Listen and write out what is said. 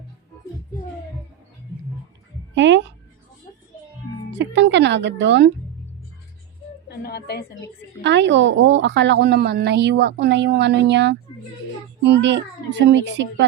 Eh? Saktan ka na agad doon? Ano ata yung sa Mexico? Ay, oo. Akala ko naman, nahiwa ko na yung ano niya. Hindi, sumiksik.